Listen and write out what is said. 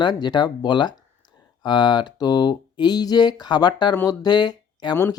যেটা বলা। আর তো এই যে খাবারটার মধ্যে এমন।